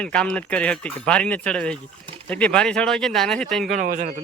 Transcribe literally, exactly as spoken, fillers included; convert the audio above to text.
કામ નથી કરી શકતી કે ભારી નથી ચડાવી ગઈ. એક દી ભારી ચડાવી ગઈ ને આનાથી ત્રણ ગણો વજન હતો.